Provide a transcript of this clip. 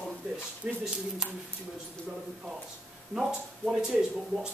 On this? Is this within 250 words of the relevant parts? Not what it is, but what's